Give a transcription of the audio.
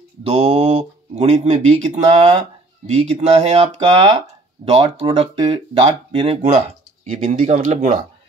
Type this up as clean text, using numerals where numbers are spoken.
2 गुणित में बी कितना है आपका, dot product, dot यानी गुणा, ये बिंदी का मतलब गुणा।